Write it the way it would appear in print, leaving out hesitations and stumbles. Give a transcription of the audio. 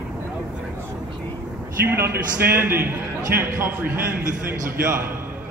Human understanding can't comprehend the things of God.